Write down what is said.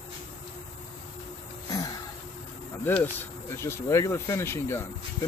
And this is just a regular finishing gun.